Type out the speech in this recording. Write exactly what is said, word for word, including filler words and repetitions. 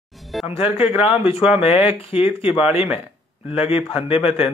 अमझर के ग्राम बिछुआ में खेत की बाड़ी में लगे फंदे में।